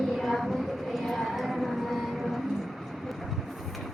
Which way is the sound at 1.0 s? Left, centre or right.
Centre.